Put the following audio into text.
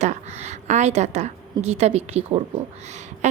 আয় দাতা, গীতা বিক্রি করব।